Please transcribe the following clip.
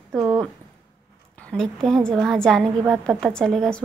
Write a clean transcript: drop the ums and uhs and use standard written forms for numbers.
तो देखते हैं, जब वहाँ जाने के बाद पता चलेगा।